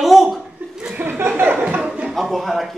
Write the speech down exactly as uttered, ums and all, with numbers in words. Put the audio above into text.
Лук! Або.